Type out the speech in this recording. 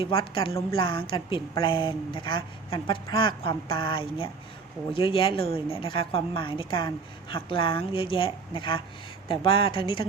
วัติการล้มล้างการเปลี่ยนแปลงนะคะการพลัดพรากความตายอย่างเงี้ยโหเยอะแยะเลยเนี่ยนะคะความหมายในการหักล้างเยอะแยะนะคะแต่ว่าทั้งนี้ทั้ง